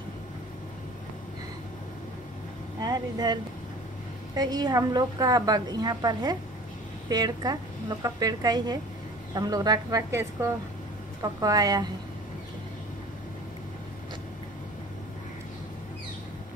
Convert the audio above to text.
और इधर तो ये हम लोग का बाग यहाँ पर है, पेड़ का, हम लोग का पेड़ का ही है। हम लोग रख रख के इसको पकवाया है।